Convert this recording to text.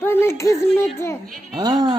Bana kızmadı. Aa.